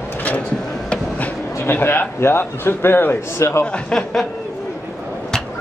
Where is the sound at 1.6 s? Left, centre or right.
Left.